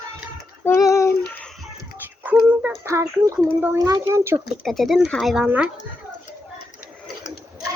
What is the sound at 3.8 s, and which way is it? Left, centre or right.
Speech, right.